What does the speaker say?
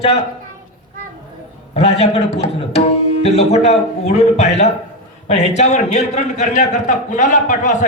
राजाकडे पोचलं. ते लखोटा उघडून पाहिला, पण ह्याच्यावर नियंत्रण करण्याकरता कुणाला पाठवा असा.